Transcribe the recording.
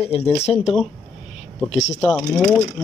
El del centro, porque sí estaba muy,